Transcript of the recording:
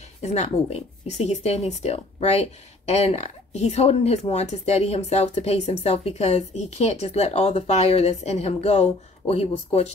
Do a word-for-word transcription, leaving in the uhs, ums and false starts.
Is not moving. You see, he's standing still, right? And he's holding his wand to steady himself, to pace himself, because he can't just let all the fire that's in him go or he will scorch.